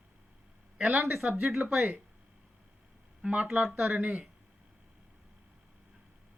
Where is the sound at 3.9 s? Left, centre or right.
Right.